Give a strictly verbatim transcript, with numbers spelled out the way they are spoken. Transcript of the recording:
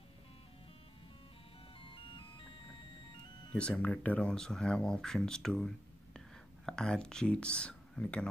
This emulator also have options to add cheats, and you can